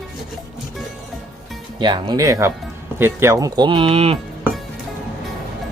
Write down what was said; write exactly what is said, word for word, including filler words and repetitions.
อย่างมึงเด้ครับเห็ดแจ่วขมๆ